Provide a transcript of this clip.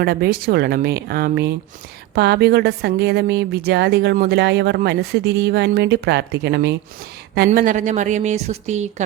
അപേക്ഷിച്ചു കൊള്ളണമേ. ആമേൻ. പാപികളുടെ സങ്കേതമേ, വിജാതികൾ മുതലായവർ മനസ്സ് തിരിയുവാൻ വേണ്ടി പ്രാർത്ഥിക്കണമേ. നന്മ നിറഞ്ഞ മറിയമേ സുസ്തി.